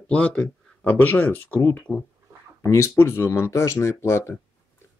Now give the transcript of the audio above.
Платы, обожаю скрутку, не использую монтажные платы.